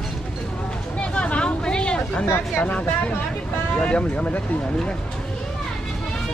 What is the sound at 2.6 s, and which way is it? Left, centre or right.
Speech, left.